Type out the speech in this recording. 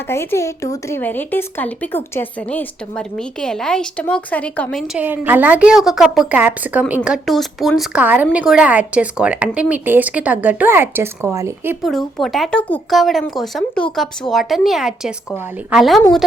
నాకైతే 2-3 వెరైటీస్ కలిపి కుక్ చేస్తేనే ఇష్టం. మరి మీకు ఎలా ఇష్టమో ఒకసారి కామెంట్ చేయండి. అలాగే ఒక కప్పు క్యాప్సికమ్ ఇంకా 2 స్పూన్స్ కారంని కూడా యాడ్ చేసుకోవాలి. అంటే మీ టేస్ట్కి తగ్గట్టు యాడ్ చేసుకోవాలి. ఇప్పుడు పొటాటో కుక్ అవ్వడం కోసం 2 కప్స్ వాటర్ని యాడ్ చేసుకోవాలి. అలా మూత